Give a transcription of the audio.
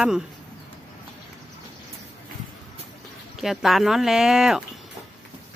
ำ แก้วตานอนแล้ว